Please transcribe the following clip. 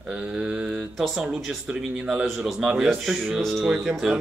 To są ludzie, z którymi nie należy rozmawiać. Bo jesteś już człowiekiem.